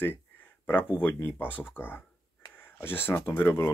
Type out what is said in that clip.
Prapůvodní pásovka. A že se na tom vyrobilo.